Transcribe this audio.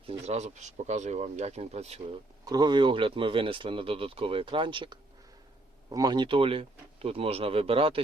Він зразу показує вам, як він працює. Круговий огляд ми винесли на додатковий екранчик в магнітолі. Тут можна вибирати.